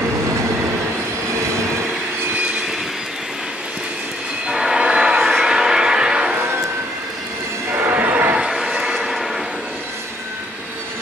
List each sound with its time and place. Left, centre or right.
4.5 s train: centre
5.2 s a sound: centre
5.5 s music: centre
7.7 s music: right
8.5 s train: centre